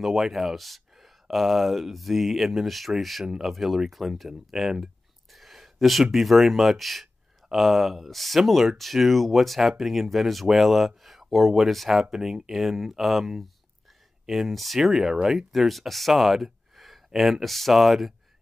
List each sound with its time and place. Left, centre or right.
0.0 s speech: centre
5.3 s a sound: centre
6.1 s speech: centre